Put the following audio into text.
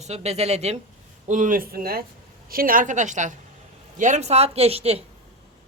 Bezeledim unun üstüne. Şimdi arkadaşlar yarım saat geçti.